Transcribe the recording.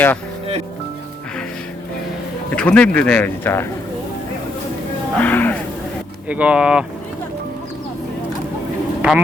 존나 힘드네요, 진짜. 이거. 밥.